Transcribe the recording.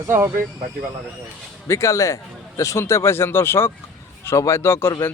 হবে বাটিবালা বেচা হবে। বিকালে। তো শুনতে পাইছেন দর্শক, সবাই দোয়া করবেন।